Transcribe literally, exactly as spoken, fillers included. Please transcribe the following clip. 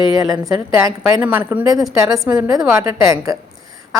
వేయాలని సరే ట్యాంక్ పైన మనకు ఉండేది, టెర్రస్ మీద ఉండేది వాటర్ ట్యాంక్.